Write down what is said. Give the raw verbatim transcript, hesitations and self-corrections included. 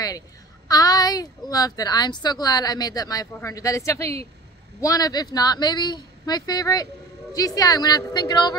Alrighty. I loved it. I'm so glad I made that my four hundred. That is definitely one of, if not maybe, my favorite G C I. I'm gonna have to think it over.